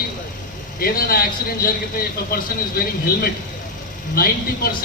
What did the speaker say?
ఏదైనా accident జరిగితే, if a person is wearing helmet, 90%